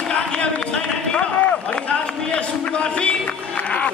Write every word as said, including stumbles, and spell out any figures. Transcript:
I gang her ved de tre komma fem meter, og det klarer Tobias umiddelbart fint.